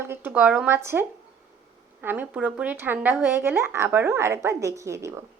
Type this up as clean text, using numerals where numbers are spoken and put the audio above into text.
একটু গরম আছে, আমি পুরোপুরি ঠান্ডা হয়ে গেলে আবারও আরেকবার দেখিয়ে দিব।